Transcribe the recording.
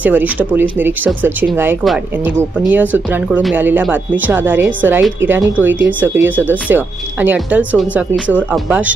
वरिष्ठ पोलीस निरीक्षक सचिन गायकवाड यांनी गोपनीय सूत्रांकडून मिळालेल्या बातमीच्या आधारे सराईत इराणी टोळीतील सक्रिय सदस्य आणि अट्टल सोनसाखळी चोर अब्बास.